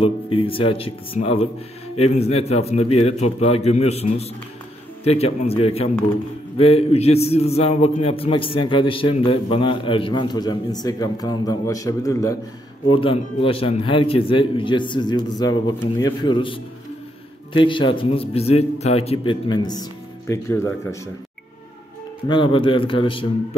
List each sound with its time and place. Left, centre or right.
0.0 s a man's voice: left
22.3 s a man's voice: left